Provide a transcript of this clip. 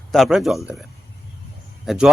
তারপরে জল দেবেন। জল।